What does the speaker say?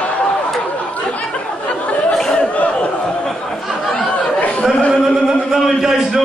Nou, ik kijk zo.